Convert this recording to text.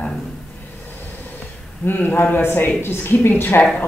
how do I say, just keeping track